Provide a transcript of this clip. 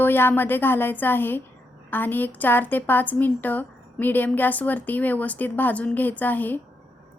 तो यामध्ये घालायचा आहे आणि एक 4 ते 5 मिनटं मीडियम गॅसवरती व्यवस्थित भाजून घ्यायचा आहे.